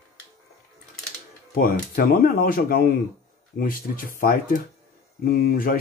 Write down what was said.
Pô, é fenomenal jogar um Street Fighter num joystick.